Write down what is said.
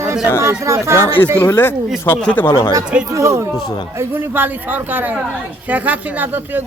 একটা স্কুল হলে সবচেয়ে ভালো হয়। খুশি হই। খুশি হন। এইগুলি পালি সরকারে শেখ হাসিনা যদি।